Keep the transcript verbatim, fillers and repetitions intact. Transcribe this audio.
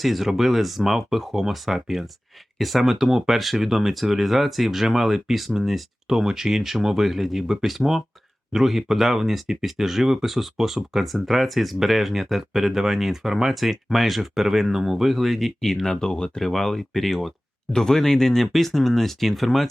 Зробили з мавпи Homo sapiens. І саме тому перші відомі цивілізації вже мали письменність в тому чи іншому вигляді, бо письмо – другий по давності після живопису спосіб концентрації, збереження та передавання інформації майже в первинному вигляді і на довготривалий період. До винайдення письменності інформація